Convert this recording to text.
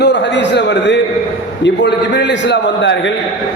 இன்னொரு ஹதீஸ்ல வருது, இப்பொழுது ஜிப்ரீல் இஸ்லாம் வந்தார்கள்.